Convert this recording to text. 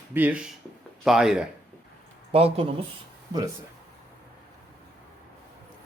Bir daire. Balkonumuz burası.